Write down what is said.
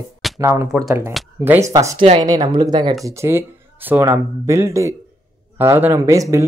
நான் அவனை போட்டு தள்ளினேன். கைஸ், ஃபஸ்ட்டு அயனே நம்மளுக்கு தான் கிடச்சிச்சு. ஸோ நான் பில்டு, அதாவது நம்ம பேஸ் பில்டு.